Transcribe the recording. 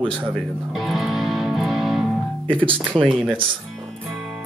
Always have in. If it's clean, it's.